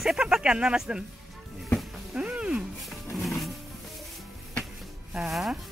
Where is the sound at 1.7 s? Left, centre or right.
Centre.